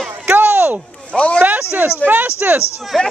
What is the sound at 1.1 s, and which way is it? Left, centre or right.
Speech, left.